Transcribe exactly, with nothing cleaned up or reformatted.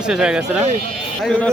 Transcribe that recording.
শেষ হয়ে গেছে না?